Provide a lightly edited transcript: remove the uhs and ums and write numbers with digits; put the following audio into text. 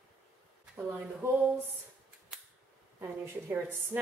Align the holes, and you should hear it snap.